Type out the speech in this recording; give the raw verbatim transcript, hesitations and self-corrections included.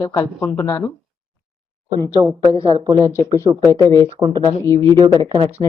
కలుపుకుంటున్నాను. కొంచెం ఉప్పు అయితే సరిపోలే అని చెప్పేసి ఉప్పు అయితే వేసుకుంటున్నాను. ఈ వీడియో కనుక నచ్చిన.